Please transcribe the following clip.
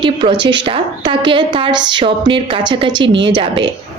প্রচেষ্টা তাকে তার স্বপ্নের কাছাকাছি নিয়ে যাবে।